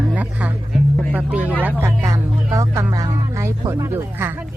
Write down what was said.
นะคะอุปปีฬกกรรมก็กำลังให้ผลอยู่ค่ะ